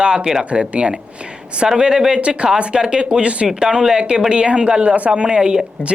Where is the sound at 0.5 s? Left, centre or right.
Right.